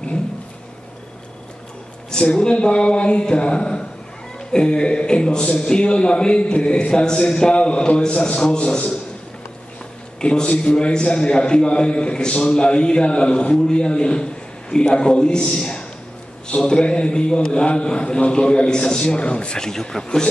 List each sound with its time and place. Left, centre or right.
2.0 s a man's voice: left
10.2 s a man's voice: left
19.7 s a man's voice: centre